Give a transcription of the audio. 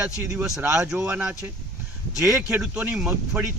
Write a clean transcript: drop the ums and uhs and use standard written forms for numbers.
દિવસ રાહ જોવાના છે. જે ખેડૂતોની મગફળી